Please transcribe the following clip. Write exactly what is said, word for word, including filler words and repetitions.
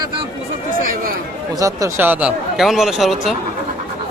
পঁচাত্তর চাওয়া দাম। কেমন বলে সর্বোচ্চ?